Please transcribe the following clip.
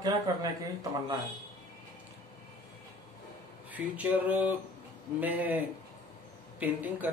क्या करने की तमन्ना है? फ्यूचर में पेंटिंग।